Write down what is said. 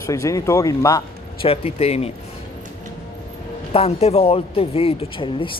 Ai genitori, ma certi temi. Tante volte vedo, cioè le